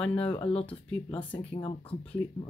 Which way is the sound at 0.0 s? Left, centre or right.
Centre.